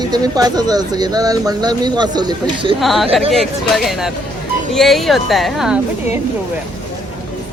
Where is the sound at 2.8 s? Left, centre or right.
Centre.